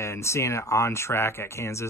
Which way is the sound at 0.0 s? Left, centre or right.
Left.